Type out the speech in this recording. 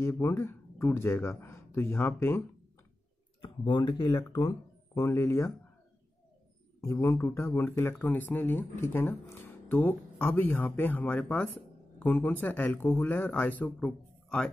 ये बॉन्ड टूट जाएगा। तो यहाँ पे बॉन्ड के इलेक्ट्रॉन कौन ले लिया, ये बॉन्ड टूटा, बॉन्ड के इलेक्ट्रॉन इसने लिए, ठीक है ना। तो अब यहाँ पे हमारे पास कौन कौन सा अल्कोहल है और